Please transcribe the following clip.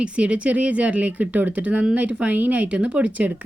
മിക്സിയുടെ ചെറിയ ജാറിലേക്ക് ഇട്ട് കൊടുത്തിട്ട് നന്നായിട്ട് ഫൈനായിട്ടൊന്ന് പൊടിച്ചെടുക്കുക.